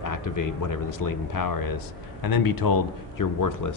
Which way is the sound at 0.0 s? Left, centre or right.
Left.